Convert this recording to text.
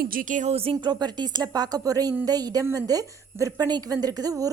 GK housing ப்ராப்பர்ட்டிஸில் பார்க்க போகிற இந்த இடம் வந்து விற்பனைக்கு வந்திருக்குது. ஒரு